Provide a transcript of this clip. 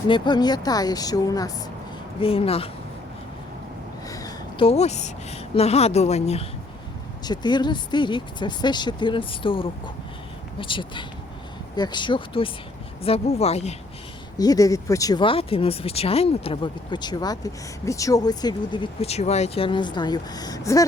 Не пам'ятає, що у нас війна. То ось нагадування. 14 рік, це все з 14-го року. Бачите, якщо хтось забуває, їде відпочивати, ну, звичайно, треба відпочивати. Від чого ці люди відпочивають, я не знаю.